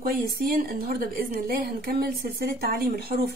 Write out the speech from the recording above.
كويسين. النهارده بإذن الله هنكمل سلسلة تعليم الحروف.